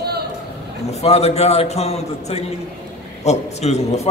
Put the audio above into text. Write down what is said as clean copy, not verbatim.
When Father God comes to take me, oh, excuse me. When